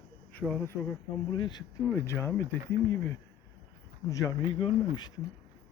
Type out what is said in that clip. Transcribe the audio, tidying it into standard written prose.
Şu ara sokaktan buraya çıktım ve cami, dediğim gibi bu camiyi görmemiştim.